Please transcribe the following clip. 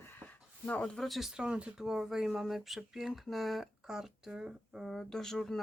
Na odwrocie strony tytułowej mamy przepiękne karty do.